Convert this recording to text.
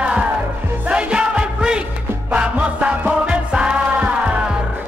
Se llama el Freak, vamos a comenzar.